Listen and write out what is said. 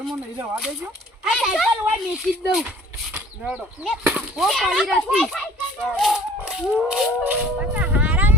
નહીં રહેવા દેજો. આ સાયકલ હોય મેકી જ દઉં. લેડો. ઓ પડી રહી. પાછા હારા.